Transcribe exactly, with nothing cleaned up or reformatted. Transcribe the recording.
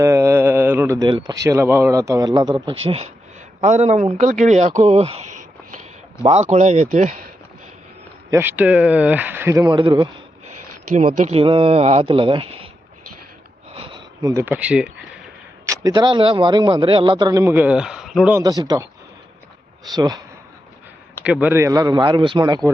ನೋಡಿದ್ದೆ ಇಲ್ಲಿ ಪಕ್ಷಿ ಎಲ್ಲ ಭಾಳ ಓಡಾಡ್ತಾವೆ, ಎಲ್ಲ ಥರ ಪಕ್ಷಿ. ಆದರೆ ನಮ್ಮ ಉಣಕಲ್ ಕೆರೆ ಯಾಕೋ ಭಾಳ ಕೊಳೆ ಆಗೈತಿ. ಎಷ್ಟು ಇದು ಮಾಡಿದ್ರು ಕ್ಲೀನ್ ಮತ್ತು ಕ್ಲೀನ ಆತಿಲ್ಲ ಅದ. ಮುಂದೆ ಪಕ್ಷಿ ಈ ಥರ ಅಲ್ಲ, ಮಾರ್ನಿಂಗ್ ಬಂದರೆ ಎಲ್ಲ ಥರ ನಿಮ್ಗೆ ನೋಡುವಂಥ ಸಿಗ್ತಾವೆ. ಸೊ ಓಕೆ, ಬರ್ರಿ ಎಲ್ಲರೂ, ಯಾರು ಮಿಸ್ ಮಾಡಕ್ಕೆ.